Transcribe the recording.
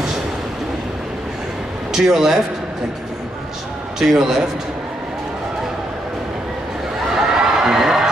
To your left. Thank you very much. To your left.